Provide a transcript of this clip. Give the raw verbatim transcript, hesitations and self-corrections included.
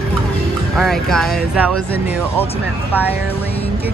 All right, guys, that was a new Ultimate Fire Link.